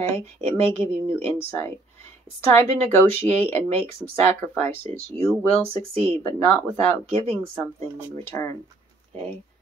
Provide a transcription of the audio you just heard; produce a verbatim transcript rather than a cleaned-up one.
It may give you new insight. It's time to negotiate and make some sacrifices. You will succeed, but not without giving something in return. Okay?